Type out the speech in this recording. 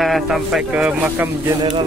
Sampai ke makam Jenderal.